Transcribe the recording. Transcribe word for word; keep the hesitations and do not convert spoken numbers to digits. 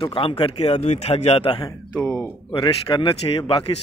तो काम करके आदमी थक जाता है, तो रेस्ट करना चाहिए। बाकी।